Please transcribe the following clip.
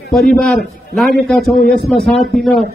परिवार लागेका छौँ। यसमा साथ दिन।